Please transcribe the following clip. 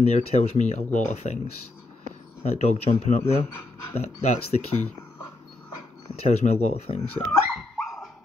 There tells me a lot of things. That dog jumping up there, that's the key. It tells me a lot of things there.